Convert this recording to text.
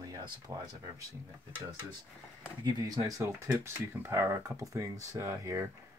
Supplies I've ever seen that does this. They give you these nice little tips. You can power a couple things here.